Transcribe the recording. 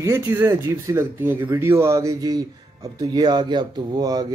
ये चीज़ें अजीब सी लगती हैं कि वीडियो आ गई जी, अब तो ये आ गया, अब तो वो आ गया।